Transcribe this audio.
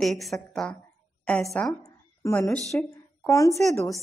देख सकता। ऐसा मनुष्य कौन से दोष।